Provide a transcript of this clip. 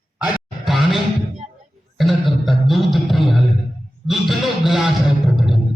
આ પાણી એના કરતા દૂધ પી હાલે. દૂધનો ગ્લાસ આપ્યો.